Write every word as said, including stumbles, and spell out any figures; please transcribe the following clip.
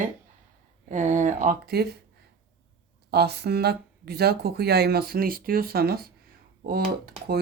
E, aktif. Aslında güzel koku yaymasını istiyorsanız o koyu.